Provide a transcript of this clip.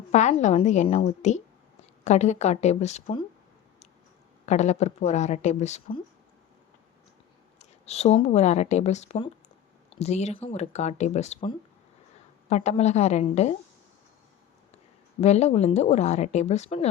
பேனில் வந்து எண்ணெய் ஊற்றி கடுகு 1/4 டேபிள் ஸ்பூன், கடலைப்பருப்பு ஒரு 1/2 டேபிள் ஸ்பூன், சோம்பு ஒரு 1/2 டேபிள் ஸ்பூன், ஜீரகம் ஒரு 1/4 டேபிள் ஸ்பூன், பட்டை மிளகாய் 2, வெள்ளை உளுந்து ஒரு 1/2 டேபிள் ஸ்பூன்.